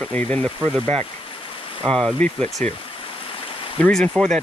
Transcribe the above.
Than the further back leaflets here. The reason for that